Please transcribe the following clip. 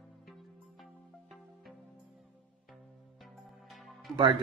By